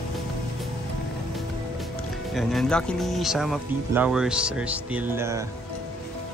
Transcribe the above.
And luckily, some of the flowers are still